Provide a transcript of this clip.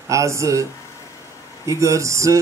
आज इगर्ज.